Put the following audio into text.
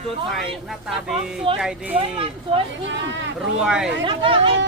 ชุดใส่หน้าตาดี ใจดี สวยวันสวยคืน รวย แล้วก็ให้